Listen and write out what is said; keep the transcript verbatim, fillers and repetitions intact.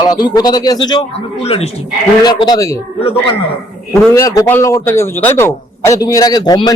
তুমি কোথা থেকে এসেছো? আমি পুরুলিয়া ডিস্ট্রিক্ট। পুরুলিয়ার কোথা থেকে? পুরুলিয়া দোকান। পুরুলিয়ার গোপালনগর থেকে এসেছো, তাই তো? আচ্ছা, তুমি এর আগে গভর্নমেন্ট।